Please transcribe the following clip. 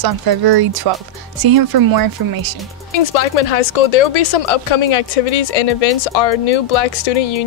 On February 12th. See him for more information. Blackman High School, there will be some upcoming activities and events. Our new Black Student Union.